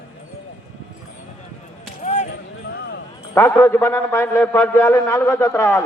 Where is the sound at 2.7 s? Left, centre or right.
Left.